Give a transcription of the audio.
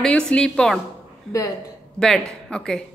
Do you sleep on? Bed. Bed. Okay.